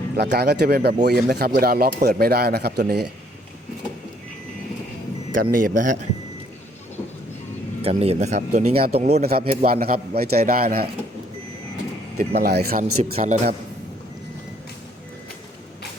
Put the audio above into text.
หลักการก็จะเป็นแบบ OEM นะครับ เวลาล็อกเปิดไม่ได้นะครับ ตัวนี้ กันหนีบนะฮะ กันหนีบนะครับ ตัวนี้งานตรงรุ่นนะครับ H1 นะครับ ไว้ใจได้นะฮะ ติดมาหลายคัน 10 คันแล้วนะครับ